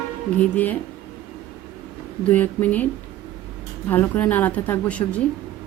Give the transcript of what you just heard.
ঘি দিয়ে 2-1 মিনিট ভালো করে নাড়াতে থাকবো সবজি।